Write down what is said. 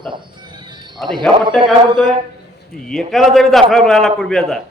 आता ह्या पट्ट्या काय म्हणतोय की एकाला जरी दाखला मिळाला कुणब्याचा.